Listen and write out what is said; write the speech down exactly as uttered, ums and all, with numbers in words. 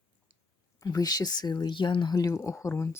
Вищі сили, янголів, охоронців.